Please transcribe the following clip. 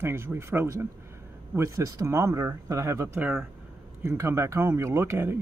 Things refrozen. With this thermometer that I have up there, you can come back home, you'll look at it,